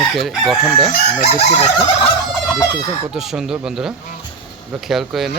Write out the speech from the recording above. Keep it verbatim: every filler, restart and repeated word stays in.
গঠনটা আপনারা দেখতে পাচ্ছেন, দেখতে পাচ্ছেন কত সুন্দর বন্ধুরা, আপনারা খেয়াল করে নেন।